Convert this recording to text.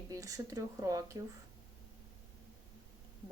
Більше 3 років.